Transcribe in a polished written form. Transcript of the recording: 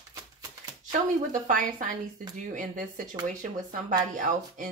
Show me what the fire sign needs to do in this situation with somebody else.